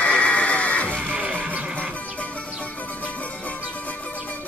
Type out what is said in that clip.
(no speech)